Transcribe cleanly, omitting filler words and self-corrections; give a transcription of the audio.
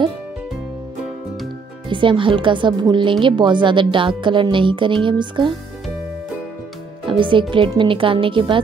इसे हम हल्का सा भून लेंगे, बहुत ज़्यादा डार्क कलर नहीं करेंगे हम इसका। अब इसे एक प्लेट में निकालने के बाद।